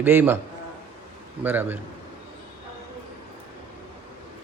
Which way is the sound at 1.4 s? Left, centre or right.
Centre.